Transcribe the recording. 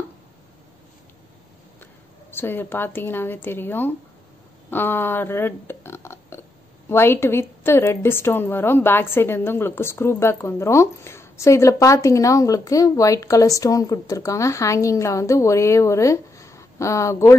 So இது பார்த்தீங்கன்னாவே தெரியும், red white with red stone வரும். பேக் சைடு வந்து உங்களுக்கு ஸ்க்ரூ பேக் வந்துடும். ஸோ இதில் பார்த்தீங்கன்னா உங்களுக்கு white colour stone கொடுத்துருக்காங்க. ஹேங்கிங்கில் வந்து ஒரே ஒரு கோல்டு.